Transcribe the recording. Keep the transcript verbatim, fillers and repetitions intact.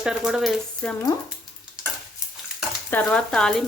కూడా వేసాము. తర్వాత తాలింపు.